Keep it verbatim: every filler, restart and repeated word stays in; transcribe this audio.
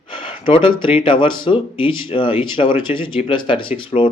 Total three towers each each tower వచ్చేసి G plus thirty six floor.